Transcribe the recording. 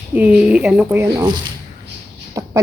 Ano ko yan, oh. Takpan.